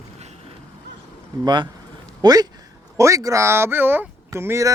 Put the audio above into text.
Diba? Uy! Uy, grabe oh. Tumira.